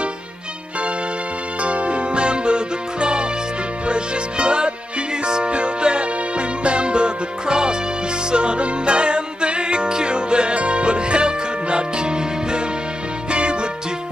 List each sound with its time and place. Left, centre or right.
1.6 s music: right